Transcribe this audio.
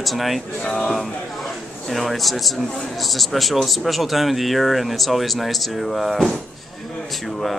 Tonight, you know, it's a special time of the year, and it's always nice to.